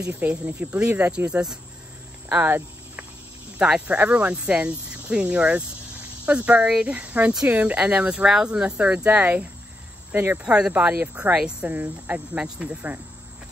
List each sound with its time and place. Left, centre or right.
0.3 s speech: right
0.7 s speech: centre
2.2 s a sound: right
3.5 s speech: centre
10.4 s speech: centre
10.7 s speech: right